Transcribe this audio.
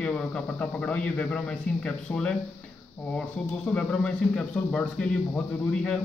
का पत्ता पकड़ा, ये वेब्रामाइसिन कैप्सूल है। और सो दोस्तों, Vibramycin capsule birds के लिए बहुत ज़रूरी है।